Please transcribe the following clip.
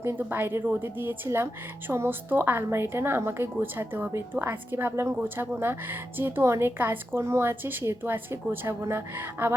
কিন্তু বাইরে রোদে দিয়েছিলাম, সমস্ত আলমারিটা না আমাকে গোছাতে হবে। তো আজকে ভাবলাম গোছাবো না, যেহেতু অনেক কাজকর্ম আছে সেহেতু আজকে গোছাবো না। আবার।